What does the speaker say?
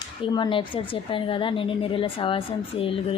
ఇక మొన్న ఎపిసోడ్ చెప్పాను కదా, నిండు నీరుల సవాసం సీరియల్ గురించి.